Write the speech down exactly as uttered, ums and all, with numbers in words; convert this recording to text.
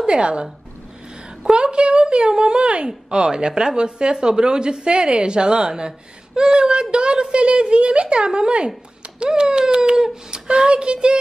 Dela. Qual que é o meu, mamãe? Olha, pra você sobrou de cereja, Lana. Hum, eu adoro cerejinha. Me dá, mamãe. Hum, ai, que